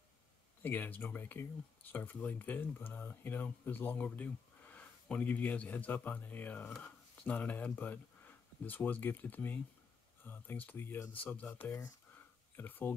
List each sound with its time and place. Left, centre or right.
0.6 s speech: left